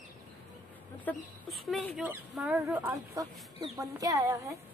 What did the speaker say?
मतलब उसमें जो हमारा जो आलू का जो बन के आया है।